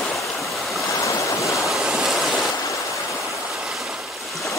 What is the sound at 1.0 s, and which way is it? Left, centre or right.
Stream, left.